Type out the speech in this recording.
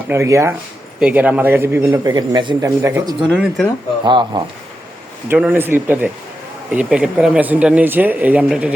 আপনার গিয়া প্যাকেট আমাদের কাছে বিভিন্ন প্যাকেট মেশিনটা আমি দেখাচ্ছি। জননীতে না? হ্যাঁ হ্যাঁ, জননী স্লিপটাতে এই যে প্যাকেট করা মেশিনটা নিয়েছে, এই যে আমরা এটা।